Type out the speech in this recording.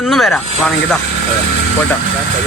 ഇന്നും വരാം വേണമെങ്കിൽ. ഇതാ പോട്ടോ.